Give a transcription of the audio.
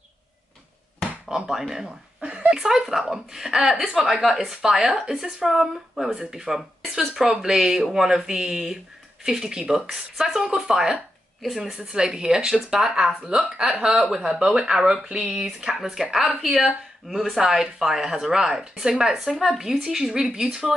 Well, I'm buying it anyway. Excited for that one. This one I got is Fire. Is this from, where was this be from? This was probably one of the 50p books. So I saw one called Fire. I'm guessing this is this lady here. She looks badass. Look at her with her bow and arrow, please. Katniss, get out of here. Move aside, Fire has arrived. Something about beauty. She's really beautiful.